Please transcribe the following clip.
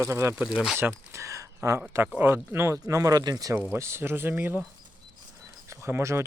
Зараз подивимося. Так, о, ну, номер один це ось, зрозуміло. Слухай, може.